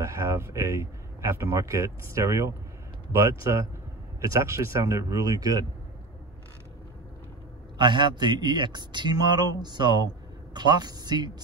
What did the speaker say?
Have a aftermarket stereo, but it's actually sounded really good. I have the EXT model, so cloth seats.